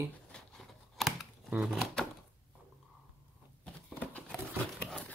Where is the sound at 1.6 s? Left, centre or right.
Centre.